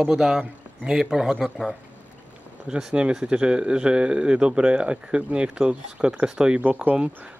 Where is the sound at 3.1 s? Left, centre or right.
Centre.